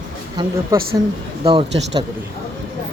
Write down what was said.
100% দেওয়ার চেষ্টা করি।